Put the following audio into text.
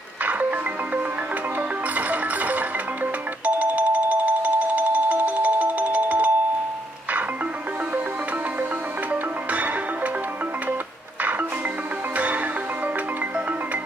(no speech)